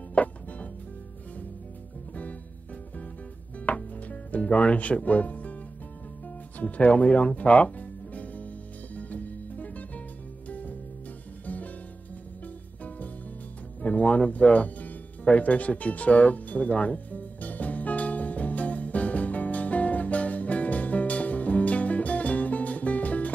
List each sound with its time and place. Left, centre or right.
0.1 s music: left
3.5 s music: left
13.8 s music: left